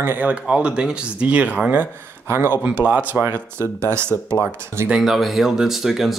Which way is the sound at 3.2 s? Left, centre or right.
Right.